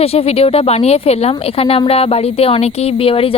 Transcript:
এসে ভিডিওটা বানিয়ে ফেললাম। এখানে আমরা বাড়িতে অনেকেই বিয়েবাড়ি।